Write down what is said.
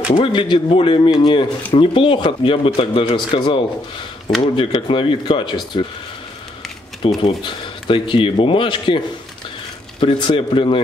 Выглядит более-менее неплохо, я бы так даже сказал, вроде как на вид качественно. Тут вот такие бумажки прицеплены.